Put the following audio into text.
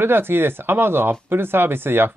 れでは次です。Amazon、Apple サービス、Yahoo